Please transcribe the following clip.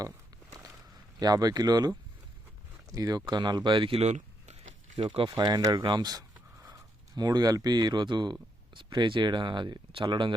50 కిలోలు, ఇది ఒక 45 కిలోలు, ఇది ఒక 500 గ్రామ్స్, మూడు కలిపి ఈరోజు స్ప్రే చేయడం, అది చల్లడం.